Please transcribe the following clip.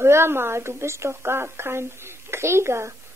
Hör mal, du bist doch gar kein Krieger.